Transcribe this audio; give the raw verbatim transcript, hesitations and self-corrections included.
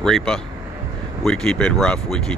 Reaper, we keep it rough, we keep